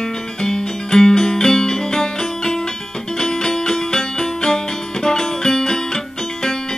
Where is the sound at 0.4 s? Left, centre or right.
Centre.